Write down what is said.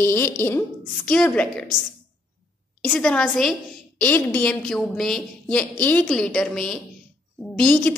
A in square brackets. इसी तरह से एक dm cube में या 1 लीटर में B की।